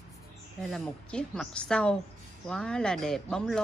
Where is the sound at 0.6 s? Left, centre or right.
Centre.